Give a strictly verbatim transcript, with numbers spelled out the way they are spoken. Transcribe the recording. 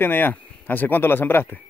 Tiene ya? ¿Hace cuánto la sembraste?